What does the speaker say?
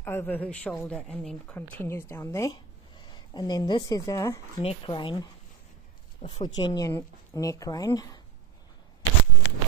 Over her shoulder and then continues down there. And then this is a neck rein, a Virginian neck rein.